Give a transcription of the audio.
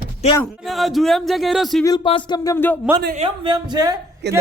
તે અને હજુ એમ છે કે એનો સિવિલ પાસ કેમ કેમ જો મને એમ વેમ છે. કે.